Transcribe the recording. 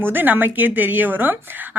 போது நமக்கே தெரிய வரும்.